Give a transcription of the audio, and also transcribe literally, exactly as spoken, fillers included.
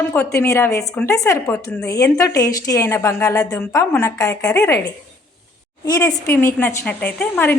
కొత్తిమీర వేసుకుంటే సరిపోతుంది. ఎంతో టేస్టీ అయిన బంగాళాదుంప మునక్కాయ కర్రీ రెడీ. ఈ రెసిపీ మీకు నచ్చినట్టయితే మరి.